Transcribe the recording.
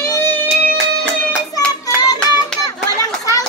Walang sound.